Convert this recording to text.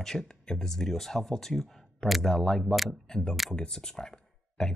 It. If this video is helpful to you, press that like button and don't forget to subscribe. Thanks.